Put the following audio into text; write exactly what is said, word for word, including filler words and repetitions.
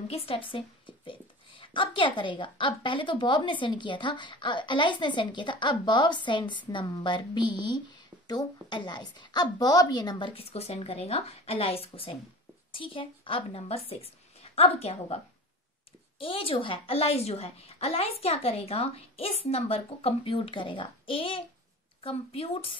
के स्टेप से। फिफ्थ, अब क्या करेगा? अब पहले तो बॉब ने सेंड किया था, अलाइस ने सेंड किया था, अब Bob sends number B to Alice। अब बॉब ये नंबर किसको सेंड करेगा? अलाइस को सेंड, ठीक है। अब नंबर सिक्स, अब क्या होगा? ए जो है, अलाइस जो है, अलाइस क्या करेगा? इस नंबर को कंप्यूट करेगा। ए कंप्यूट्स।